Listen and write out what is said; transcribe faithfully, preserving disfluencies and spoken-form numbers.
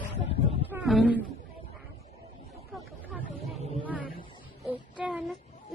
Mm.